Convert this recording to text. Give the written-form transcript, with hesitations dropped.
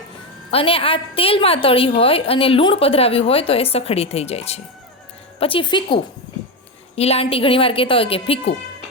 અને આ તેલમાં તળી હોય અને લૂણ પધરાવ્યું હોય તો એ સખડી થઈ જાય છે. પછી ફીકું, ઈલા આંટી ઘણીવાર કહેતા હોય કે ફીકું.